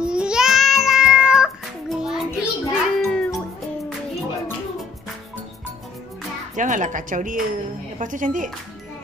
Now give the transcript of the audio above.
Yellow, green, blue, indigo. Janganlah kacau dia. Lepas tu cantik.